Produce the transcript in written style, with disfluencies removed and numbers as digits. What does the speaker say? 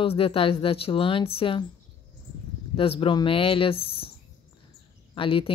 Os detalhes da tilândsia, das bromélias. Ali tem